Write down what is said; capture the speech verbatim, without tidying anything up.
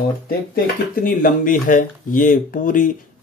और देखते हैं कितनी लंबी है ये पूरी।